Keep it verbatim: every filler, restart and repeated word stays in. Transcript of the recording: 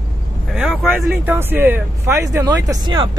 É a mesma coisa ali, então, você faz de noite assim, ó.